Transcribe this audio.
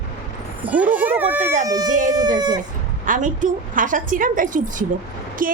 ঘুরু ঘুরু করতে যাবে, যে উঠেছে। আমি একটু হাসাচ্ছিলাম তাই চুপ ছিল। কে?